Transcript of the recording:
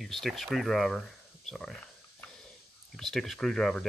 You can stick a screwdriver, I'm sorry. You can stick a screwdriver